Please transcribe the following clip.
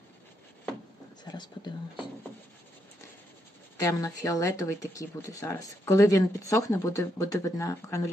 Зараз подивимось. Темно-фіолетовий такий буде зараз. Коли він підсохне, буде видна грануляція.